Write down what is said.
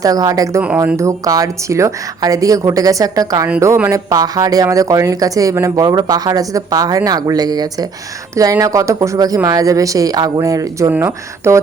রাস্তাঘাট একদম অন্ধকার ছিল। আর এদিকে ঘটে গেছে একটা কাণ্ড, মানে পাহাড়ে আমাদের কলোনির কাছে মানে বড় বড় পাহাড় আছে, তো পাহাড়ে না আগুন লেগে গেছে। তো জানি না কত পশু পাখি মারা যাবে সেই আগুনের জন্য। তো।